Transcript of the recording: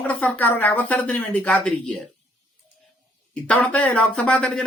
കോൺഗ്രസ് സർക്കാർ ഒരു അവസരത്തിന് വേണ്ടി കാത്തിരിക്കുകയായിരുന്നു. ഇത്തവണത്തെ ലോക്സഭാ തെരഞ്ഞെടുപ്പ്.